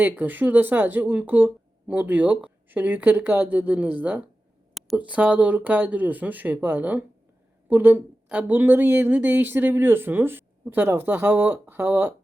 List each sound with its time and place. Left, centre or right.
0.0 s speech: right
8.3 s speech: centre
8.5 s speech: right